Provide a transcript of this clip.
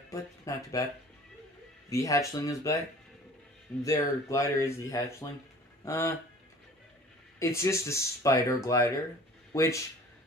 But not too bad. The Hatchling is back. Their glider is the Hatchling. It's just a spider glider, which